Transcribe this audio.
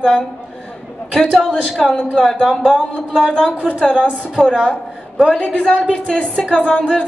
Kötü alışkanlıklardan, bağımlılıklardan kurtaran spora böyle güzel bir tesisi kazandırdığı.